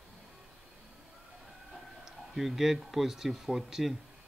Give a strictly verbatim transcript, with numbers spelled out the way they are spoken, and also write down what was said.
You get positive fourteen.